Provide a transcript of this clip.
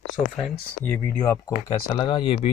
So friends, ये video आपको कैसा लगा? ये।